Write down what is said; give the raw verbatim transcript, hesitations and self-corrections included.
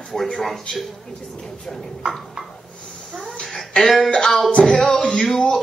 For a drunk chick. You just get drunk. And I'll tell you.